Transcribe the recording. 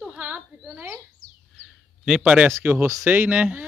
Muito rápido, né? Nem parece que eu rocei, né?